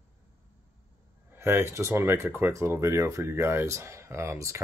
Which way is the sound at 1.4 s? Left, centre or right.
Right.